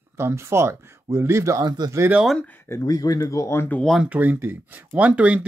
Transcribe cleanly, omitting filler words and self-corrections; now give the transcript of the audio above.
times 5. We'll leave the answers later on, and we're going to go on to 120. 120